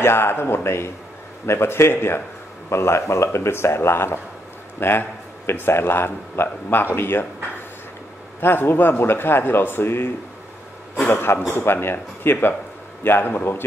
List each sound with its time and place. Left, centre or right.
0.0 s a man's voice: left
8.4 s speech: left
11.1 s speech: left